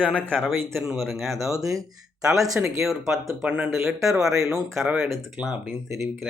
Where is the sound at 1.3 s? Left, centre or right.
Right.